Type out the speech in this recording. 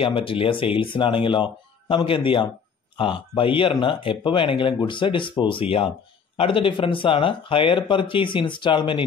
ചെയ്യാൻ പറ്റില്ല. സെയിൽസിനാണെങ്കിലോ നമുക്ക് എന്ത് ചെയ്യാം? ബയ്യറിന് എപ്പോൾ വേണമെങ്കിലും ഗുഡ്സ് ഡിസ്പോസ് ചെയ്യാം. അടുത്ത ഡിഫറൻസ് ആണ് higher purchase instalment.